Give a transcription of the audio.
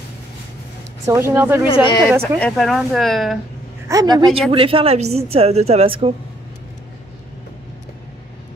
C'est originaire de Louisiane, Tabasco? Elle est pas loin de. Ah mais oui, tu voulais faire la visite de Tabasco.